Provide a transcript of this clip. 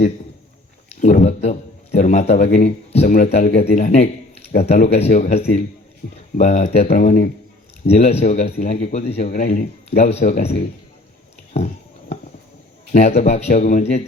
गुरुभक्त तर माता भगिनी, संगमनेर तालुक्यातील अनेक का तालुका सेवक असतील बा, त्याचप्रमाणे जिल्हा सेवक असतील, आणखी कोणते सेवक राहिले, गावसेवक असतील. हां, नाही, आता भागसेवक म्हणजे.